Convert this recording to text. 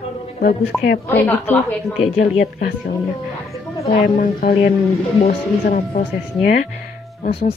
Bagus kayak pro gitu. Nanti aja lihat hasilnya. Kalau emang kalian bosen sama prosesnya, langsung.